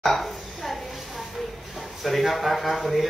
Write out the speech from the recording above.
สวัสดีค่ะ สวัสดีครับตาครับวันนี้